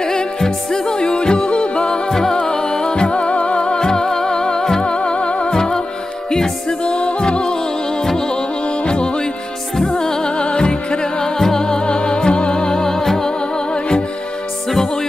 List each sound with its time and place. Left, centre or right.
0.0 s music: left
2.0 s music: centre; by 3.3 s left
3.3 s music: left
3.8 s music: left
5.5 s music: left
6.8 s music: left
8.0 s music: centre
8.8 s music: left
10.3 s music: left; by 13.3 s centre